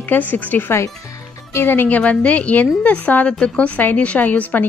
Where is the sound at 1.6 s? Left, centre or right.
Left.